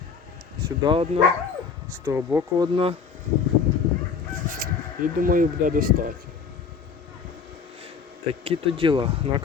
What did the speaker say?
Сюди одна, з того боку одна. І думаю, буде достатньо. Такі то діла. На.